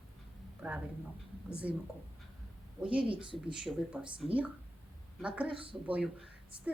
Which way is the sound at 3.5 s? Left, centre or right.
Centre.